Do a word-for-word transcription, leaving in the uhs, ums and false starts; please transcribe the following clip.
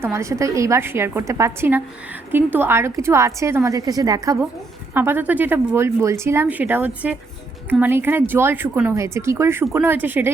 তোমাদের সাথে এইবার শেয়ার করতে পারছি না, কিন্তু আরও কিছু আছে তোমাদের কাছে দেখাবো। আপাতত যেটা বল বলছিলাম সেটা হচ্ছে, মানে এখানে জল শুকোনো হয়েছে, কী করে শুকোনো হয়েছে সেটাই।